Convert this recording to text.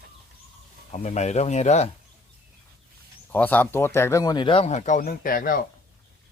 เอาใหม่ๆเด้อพ่อใหญ่เด้อ ขอสามตัวแตกเด้องวดนี้เด้อ หัน 91 แตกแล้ว